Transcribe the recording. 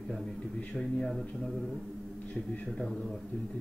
আমি একটি বিষয় নিয়ে আলোচনা করব। সেই বিষয়টা হলো অর্থনীতি।